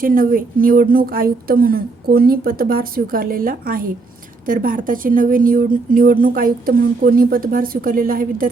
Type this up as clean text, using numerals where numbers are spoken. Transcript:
नवे निवडणूक आयुक्त म्हणून कोणी पदभार स्वीकारलेला आहे? तर भारताचे नवे निवडणूक आयुक्त म्हणून कोणी पदभार स्वीकारलेला आहे विद्यार्थी?